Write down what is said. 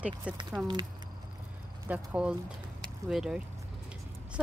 Protected from the cold weather. So